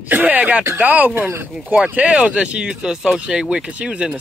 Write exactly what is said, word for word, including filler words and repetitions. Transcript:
She had got the dog from, from cartels that she used to associate with, cause she was in the